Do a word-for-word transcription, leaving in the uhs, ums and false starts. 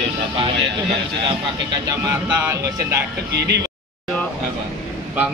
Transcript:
Bapaknya itu kalau sudah pakai kacamata, wah, sendakep gini. Apa? Bang.